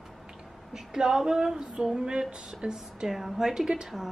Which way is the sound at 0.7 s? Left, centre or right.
Centre.